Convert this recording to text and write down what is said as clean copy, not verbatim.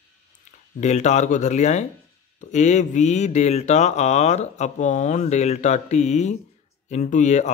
Delta R को इधर ले आए तो A V delta R upon delta T into ये।